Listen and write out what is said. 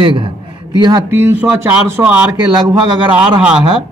है। तो यहाँ 300-400 आर के लगभग अगर आ रहा है।